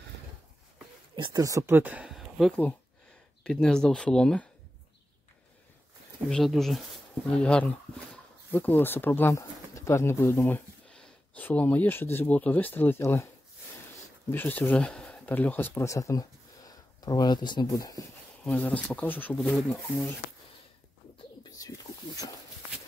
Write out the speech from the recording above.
Із тирсоплит виклав, під низ дав соломи. І вже дуже гарно виклалося, проблем тепер не буде, думаю. Солома є, що десь болото вистрілить, але в більшості вже тепер льоха з поросятами провалитись не буде. Я зараз покажу, що буде видно, може підсвітку включу.